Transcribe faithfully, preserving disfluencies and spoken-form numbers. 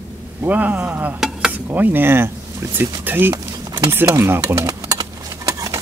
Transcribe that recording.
うわー、すごいね。これ絶対ミスらんな、この。